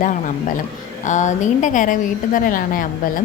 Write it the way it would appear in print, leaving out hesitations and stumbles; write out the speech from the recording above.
ഇതാണ് അമ്പലം. നീണ്ടകര വീട്ടുതറയിലാണ് അമ്പലം.